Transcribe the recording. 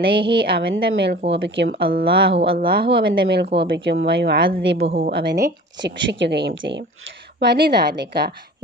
അലൈഹി അവന്റെ മേൽ കോപിക്കും, അള്ളാഹു അവന്റെ മേൽ കോപിക്കും, വയുഅദ്ദിബുഹു അവനെ ശിക്ഷിക്കുകയും ചെയ്യും. വലിദാലിക.